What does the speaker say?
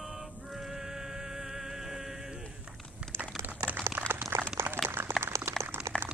Brave.